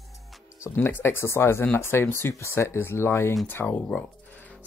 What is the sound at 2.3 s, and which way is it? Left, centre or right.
Speech, left.